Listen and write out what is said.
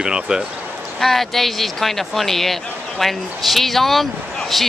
Even off that? Daisy's kind of funny. When she's on, she's